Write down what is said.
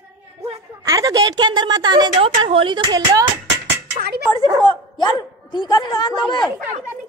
अरे तो गेट के अंदर मत आने दो, पर होली तो खेल लो। थोड़ी सी यार टीका नहीं लगा दोगे।